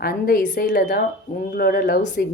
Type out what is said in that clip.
அந்த இசையில் தான் உங்களோட லவ்.